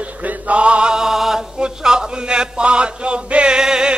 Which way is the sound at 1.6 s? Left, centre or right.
Centre.